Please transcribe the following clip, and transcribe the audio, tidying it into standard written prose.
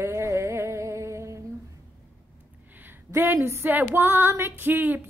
Then he said, woman, keep